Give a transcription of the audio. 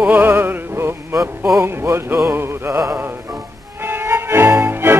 Recuerdo me pongo a llorar.